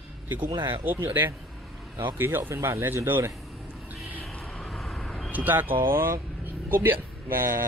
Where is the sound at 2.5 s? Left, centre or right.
Right.